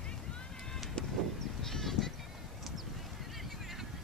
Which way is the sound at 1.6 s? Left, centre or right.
Centre.